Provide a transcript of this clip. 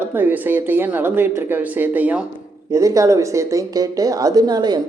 விஷயத்தையும் நடந்துக்கிட்டு இருக்க விஷயத்தையும் எதிர்கால விஷயத்தையும் கேட்டு அதனால எந்த